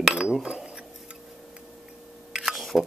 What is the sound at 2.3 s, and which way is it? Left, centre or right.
Camera, centre.